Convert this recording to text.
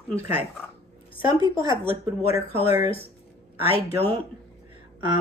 Okay, some people have liquid watercolors. I don't.